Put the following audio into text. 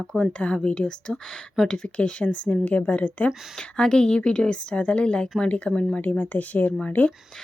ಹಾಕುವಂತಹ ವೀಡಿಯೋಸ್ದು notifications ನಿಮಗೆ ಬರುತ್ತೆ. ಹಾಗೆ ಈ ವಿಡಿಯೋ ಇಷ್ಟ ಆದಲ್ಲಿ ಲೈಕ್ ಮಾಡಿ, ಕಮೆಂಟ್ ಮಾಡಿ ಮತ್ತು ಶೇರ್ ಮಾಡಿ.